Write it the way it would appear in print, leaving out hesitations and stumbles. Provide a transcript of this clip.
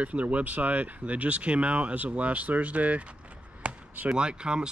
From their website. They just came out as of last Thursday. So like, comment,